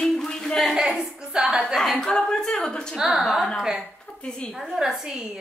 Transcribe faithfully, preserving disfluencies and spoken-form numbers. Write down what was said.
Linguine. Eh, scusate. Eh, in collaborazione con Dolce Ah, Gabbana. Ok. Infatti sì. Allora sì.